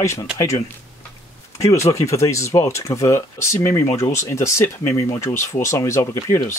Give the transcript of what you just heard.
Basement, Adrian. He was looking for these as well to convert SIM memory modules into SIP memory modules for some of his older computers.